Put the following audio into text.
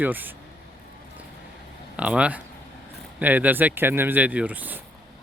Ama ne edersek kendimize ediyoruz.